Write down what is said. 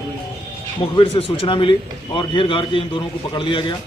मुखबिर से सूचना मिली और घेर घार के इन दोनों को पकड़ लिया गया।